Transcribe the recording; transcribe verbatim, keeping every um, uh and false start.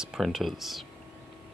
Printers.